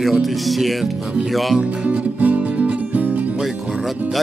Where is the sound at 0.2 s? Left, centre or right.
Centre.